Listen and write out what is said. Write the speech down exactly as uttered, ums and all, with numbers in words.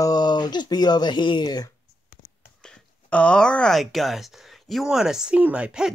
I'll just be over here. Alright, guys. You wanna see my pet?